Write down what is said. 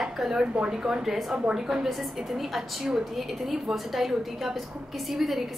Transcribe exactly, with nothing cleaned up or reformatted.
Coloured bodycon dress. और bodycon dresses इतनी अच्छी होती है, इतनी वर्सेटाइल होती है कि आप इसको किसी भी तरीके।